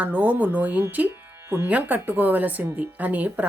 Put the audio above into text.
నోము నోయించి పుణ్యం కట్టుకోవలసింది అని.